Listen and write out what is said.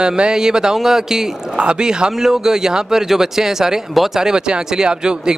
मैं ये बताऊंगा कि अभी हम लोग यहाँ पर जो बच्चे हैं सारे, बहुत सारे बच्चे हैं एक्चुअली, आप जो एक